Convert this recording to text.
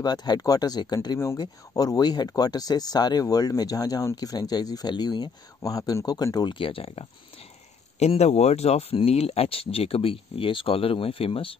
बात, हेडक्वार्टर्स एक कंट्री में होंगे और वही हेडक्वार्टर से सारे वर्ल्ड में जहाँ जहाँ उनकी फ्रेंचाइजी फैली हुई है वहाँ पे उनको कंट्रोल किया जाएगा। In the words of Neil H Jacoby, ये स्कॉलर हुए फेमस।